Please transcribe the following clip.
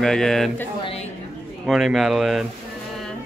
Megan. Good morning. Morning, Madeline.